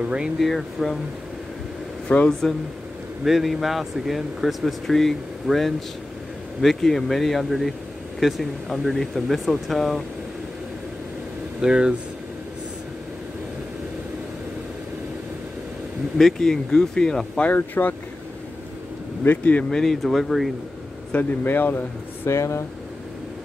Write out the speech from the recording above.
Reindeer from Frozen, Minnie Mouse again, Christmas tree, Grinch, Mickey and Minnie underneath, kissing underneath the mistletoe. There's Mickey and Goofy in a fire truck. Mickey and Minnie delivering, sending mail to Santa.